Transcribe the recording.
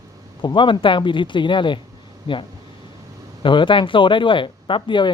ผมว่ามันแซง BTC แน่เลย เนี่ย แต่เผลอแซงโซได้ด้วย แป๊บเดียวเอง